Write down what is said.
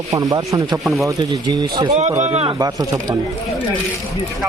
56, 1256 ભાવ છે. જી 20 છે, સુપર વજનમાં 1256.